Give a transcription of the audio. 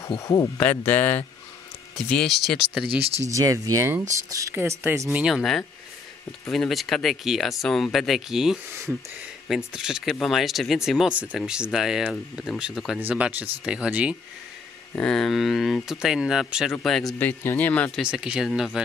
BD 249. Troszeczkę jest tutaj zmienione. To powinny być kadeki, a są bedeki. Więc troszeczkę chyba ma jeszcze więcej mocy, tak mi się zdaje, ale będę musiał dokładnie zobaczyć, o co tutaj chodzi. Tutaj na przeróbek zbytnio nie ma, tu jest jakieś jedno nowe.